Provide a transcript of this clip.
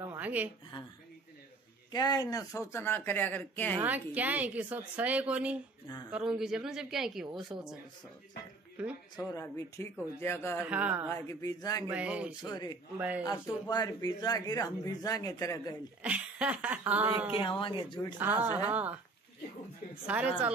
रवांगे। हाँ। क्या है ना सोच ना करया कर, क्या है हाँ, क्या है की सोच सही कोनी। हाँ। करूंगी जब ना जब क्या है की हो सोच। हो सोच। छोरा भी ठीक हो जाएगा, हाँ। आगे भी जाएंगे बहू छोरे। और तू बाहर भी जाएगी, हम भी जाएंगे तेरे गैल। हाँ। लेके आवांगे, झूठ ना हाँ, हाँ। सारे चल।